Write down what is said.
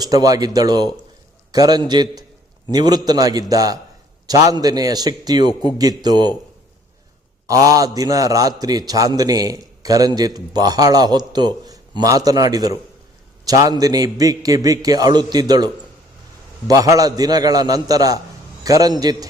ಸಂತುಷ್ಟವಾಗಿದ್ದಳು. ಕರಂಜಿತ್ ನಿವೃತ್ತನಾಗಿದ್ದ. ಚಾಂದಿನಿಯ ಶಕ್ತಿಯು ಕುಗ್ಗಿತ್ತು. ಆ ದಿನ ರಾತ್ರಿ ಚಾಂದಿನಿ ಕರಂಜಿತ್ ಬಹಳ ಹೊತ್ತು ಮಾತನಾಡಿದರು. ಚಾಂದಿನಿ ಬಿಕ್ಕಿ ಬಿಕ್ಕಿ ಅಳುತ್ತಿದ್ದಳು. ಬಹಳ ದಿನಗಳ ನಂತರ ಕರಂಜಿತ್.